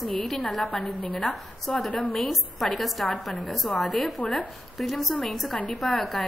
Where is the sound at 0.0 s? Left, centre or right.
Centre.